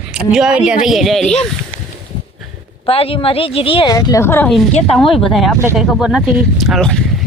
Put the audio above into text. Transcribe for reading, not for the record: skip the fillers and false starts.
જો આવી રીતે થઈ ગઈ ડાયરી. બાજુમાં રીજ રીએ એટલે હરો એમ કેતા હોય બધા, આપણે કઈ ખબર નથી. હાલો.